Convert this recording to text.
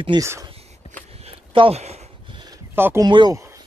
Nisso. Tal como eu.